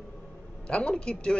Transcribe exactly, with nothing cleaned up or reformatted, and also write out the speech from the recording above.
I'm gonna keep doing.